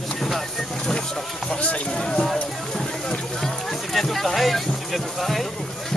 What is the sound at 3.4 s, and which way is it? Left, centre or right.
Music, centre.